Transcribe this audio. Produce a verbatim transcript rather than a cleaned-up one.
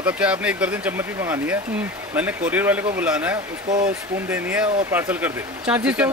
मतलब चाहे आपने एक दर्जन चम्मच भी मंगानी है, मैंने कोरियर वाले को बुलाना है, उसको स्पून देनी है और पार्सल कर देनी है। चार्जेस।